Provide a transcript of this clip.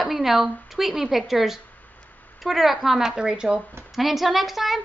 Let me know. Tweet me pictures. Twitter.com @therachel. And until next time,